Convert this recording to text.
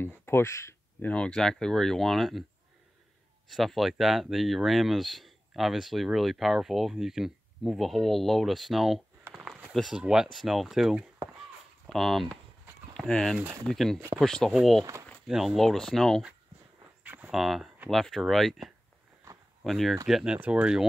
Push, you know, exactly where you want it and stuff like that. The ram is obviously really powerful. You can move a whole load of snow. This is wet snow too. And you can push the whole, you know, load of snow left or right when you're getting it to where you want.